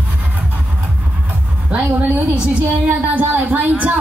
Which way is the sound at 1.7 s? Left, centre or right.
Right.